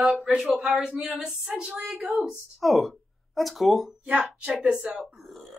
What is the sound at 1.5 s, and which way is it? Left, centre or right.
Speech, centre.